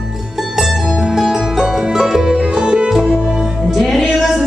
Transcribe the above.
And Daddy was a